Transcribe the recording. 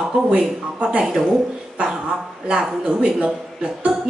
Họ có quyền, họ có đầy đủ và họ là phụ nữ quyền lực là tất.